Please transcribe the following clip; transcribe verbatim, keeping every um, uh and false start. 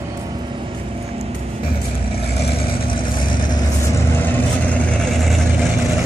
(no speech)